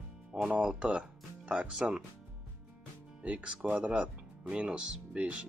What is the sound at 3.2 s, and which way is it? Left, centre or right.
Speech, right.